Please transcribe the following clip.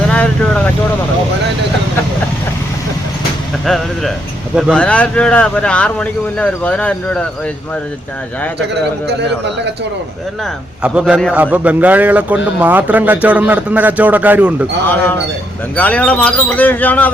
10,000 രൂപയുടെ കച്ചവടം നടക്കും. മനസ്സിലായോ? 10,000 രൂപയുടെ ഒരു 6 മണിക്ക് മുന്നേ ഒരു 10,000 രൂപയുടെ ചായ തട്ടുകാർക്ക് നല്ല കച്ചവടമാണ്. പിന്നെ അപ്പൊ ബംഗാളികളെ കൊണ്ട് മാത്രം കച്ചവടം നടത്തുന്ന കച്ചവടക്കാരും ഉണ്ട്. ബംഗാളികളെ മാത്രം പ്രതീക്ഷിച്ചാണ്.